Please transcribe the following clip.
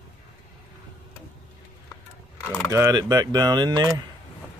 Gonna guide it back down in there.